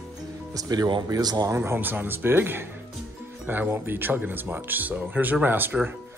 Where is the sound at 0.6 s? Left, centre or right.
Right.